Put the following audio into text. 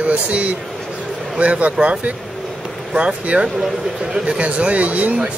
You will see we have a graph here. You can zoom it in.